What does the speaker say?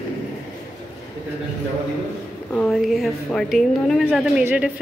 और ये है 14। दोनों में ज़्यादा मेजर डिफरेंस।